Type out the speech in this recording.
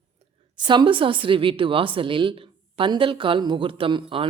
சம்புசாஸ்திரி வீட்டு வாசலில் பந்தல் கால் முகூர்த்தம்.